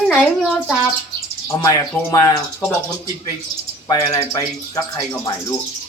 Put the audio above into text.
ที่ไหนมีโทรศัพท์ เอาใหม่อะโทรมาเขาบอกสมจิตไปอะไรไปกับใครก็ไม่รู้